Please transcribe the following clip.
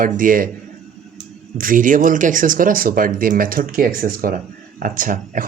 দিয়ে ভেরিয়েবলকে অ্যাক্সেস করা, সুপার দিয়ে মেথডকে অ্যাক্সেস করা। আচ্ছা, এখন।